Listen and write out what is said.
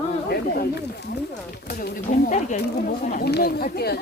뱀딸기야 이거 먹으면 안 돼.